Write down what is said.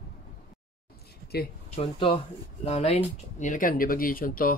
Okey, contoh lain ni lah kan, dia bagi contoh.